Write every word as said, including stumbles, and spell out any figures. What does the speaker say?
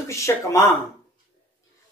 શકમાં.